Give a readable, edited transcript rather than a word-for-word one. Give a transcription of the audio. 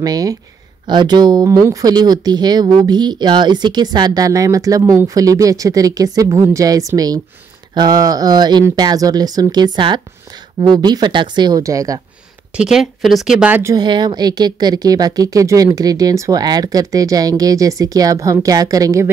में जो मूंगफली होती है वो भी इसी के साथ डालना है, मतलब मूंगफली भी अच्छे तरीके से भून जाए इसमें ही इन प्याज और लहसुन के साथ, वो भी फटाक से हो जाएगा। ठीक है, फिर उसके बाद जो है हम एक एक करके बाकी के जो इंग्रेडिएंट्स वो ऐड करते जाएंगे। जैसे कि अब हम क्या करेंगे,